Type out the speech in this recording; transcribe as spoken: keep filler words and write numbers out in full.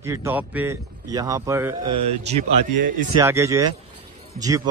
की टॉप पे यहाँ पर जीप आती है, इससे आगे जो है जीप।